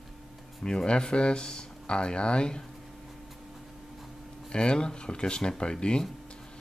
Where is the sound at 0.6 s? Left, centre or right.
Left.